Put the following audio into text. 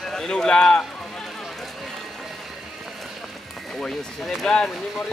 Nubla. Uy, no se Dale, plan, el mismo.